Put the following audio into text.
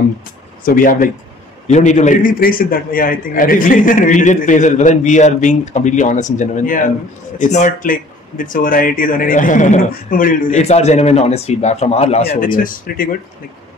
So we have like, you don't need to like. Did we praise it that way? Yeah, I think we did praise it, but then we are being completely honest and genuine. Yeah, and it's not like it's over IITs or anything. No, nobody will do that. It's our genuine, honest feedback from our last 4 years. This was pretty good. Like.